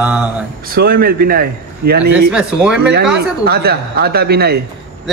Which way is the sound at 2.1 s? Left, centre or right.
Centre.